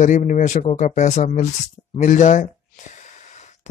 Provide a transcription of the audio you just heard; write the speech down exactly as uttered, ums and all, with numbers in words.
गरीब निवेशकों का पैसा मिल मिल जाए।